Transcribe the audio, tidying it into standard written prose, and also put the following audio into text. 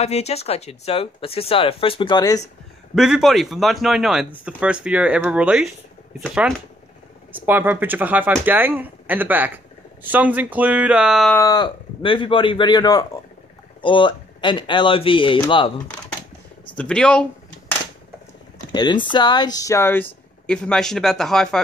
VHS collection. So, let's get started. First we got is Move Your Body from 1999. This is the first video ever released. It's the front. Spine pro picture for Hi-5 Gang, and the back. Songs include Move Your Body, Ready or Not, or and LOVE, Love. It's the video. And inside shows information about the Hi-5.